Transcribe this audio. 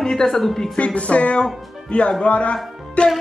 Bonita essa do Pixel, Pixel. E agora...